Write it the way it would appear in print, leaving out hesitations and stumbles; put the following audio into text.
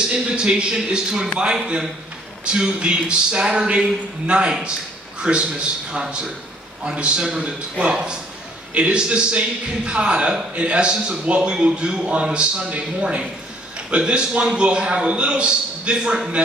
Invitation is to invite them to the Saturday night Christmas concert on December the 12th. It is the same cantata, in essence, of what we will do on the Sunday morning. But this one will have a little different